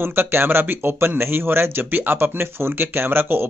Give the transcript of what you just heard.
Phone का camera भी open नहीं हो रहा है। जब भी आप अपने फोन के कैमरा को